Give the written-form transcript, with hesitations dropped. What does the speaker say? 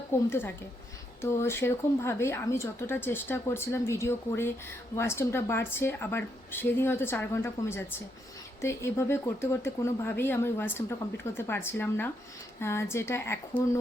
কমতে থাকে। তো সেরকমভাবেই আমি যতটা চেষ্টা করছিলাম ভিডিও করে, ওয়াচ টাইমটা বাড়ছে, আবার সেদিন হয়তো 4 ঘন্টা কমে যাচ্ছে। তো এভাবে করতে করতে কোনোভাবেই আমি ওয়াচ টাইমটা কমপ্লিট করতে পারছিলাম না, যেটা এখনও।